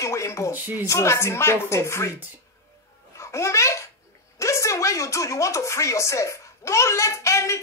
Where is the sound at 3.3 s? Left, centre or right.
Left.